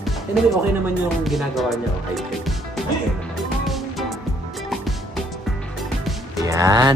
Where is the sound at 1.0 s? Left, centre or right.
Centre.